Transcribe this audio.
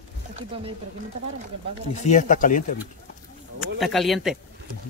Aquí pueden venir, pero aquí me taparon porque el vaso Y sí está caliente, Vicky. Está caliente.